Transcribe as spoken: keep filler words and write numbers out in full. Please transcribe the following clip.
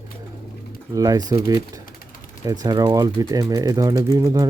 লাইসোভিট, এছাড়াও অলভিট M A, এ ধরনের বিভিন্ন ধরনের।